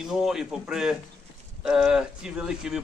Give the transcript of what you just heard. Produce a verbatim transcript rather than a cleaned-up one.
Війну і попри е, ті великі.